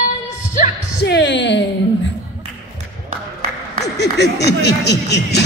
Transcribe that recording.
Construction.